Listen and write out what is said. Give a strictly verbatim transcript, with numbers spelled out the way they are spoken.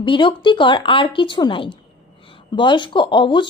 বিরক্তিকর আর কিছু নাই। বয়স্ক অবুঝ।